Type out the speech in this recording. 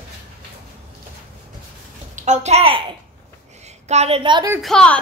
Okay. Got another cup.